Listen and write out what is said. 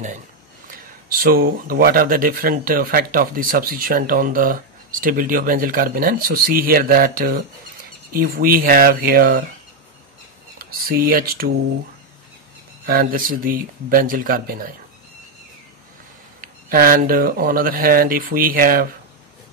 So what are the different effect of the substituent on the stability of benzyl carbanion? So see here that if we have here CH2 and this is the benzyl carbanion, and on other hand if we have